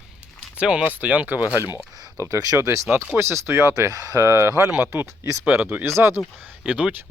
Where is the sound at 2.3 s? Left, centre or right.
Right.